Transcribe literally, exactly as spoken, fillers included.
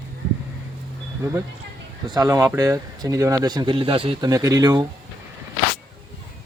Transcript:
બરોબર? તો ચાલો, આપણે શનિદેવના દર્શન કરી લીધા છે, તમે કરી લો.